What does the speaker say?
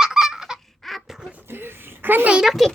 근데 이렇게.